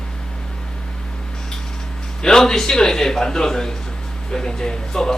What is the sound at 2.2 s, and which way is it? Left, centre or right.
Speech, centre.